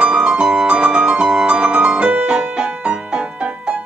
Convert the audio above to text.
(no speech)